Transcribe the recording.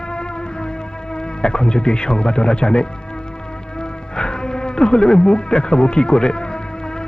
এখন যদি এই সংবাদ ওরা জানে, তাহলে আমি মুখ দেখাবো কি করে?